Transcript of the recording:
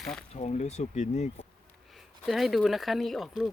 ฟักทองหรือซูกินี่ จะให้ดูนะคะนี่ออกลูก